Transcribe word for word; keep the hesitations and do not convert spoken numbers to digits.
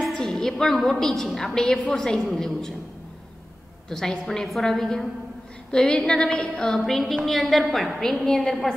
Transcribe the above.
છે એ પણ મોટી છે, આપણે એ ફોર સાઇઝની લેવું છે, તો સાઇઝ પણ એ ફોર આવી ગયો. તો એવી રીતના તમે પ્રિન્ટિંગની અંદર પણ, પ્રિન્ટની અંદર પણ.